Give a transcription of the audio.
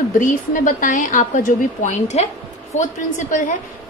Brief में बताएं आपका जो भी पॉइंट है। फोर्थ प्रिंसिपल है।